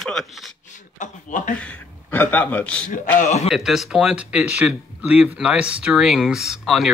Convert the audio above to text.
Much. Of what? About that much. Oh. At this point, it should leave nice strings on your